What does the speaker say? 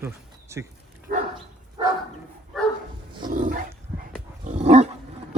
Dur, çık.